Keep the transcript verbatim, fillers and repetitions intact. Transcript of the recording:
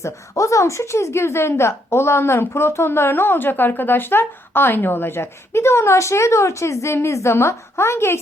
O zaman şu çizgi üzerinde olanların protonları ne olacak arkadaşlar? Aynı olacak. Bir de onu aşağıya doğru çizdiğimiz zaman hangi